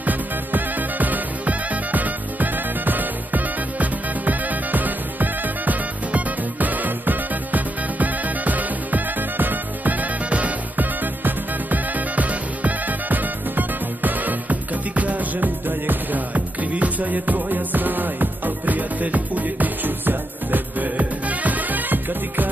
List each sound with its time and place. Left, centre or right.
0.0 s music: right